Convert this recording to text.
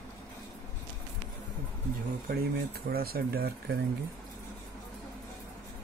झोपड़ी में थोड़ा सा डार्क करेंगे।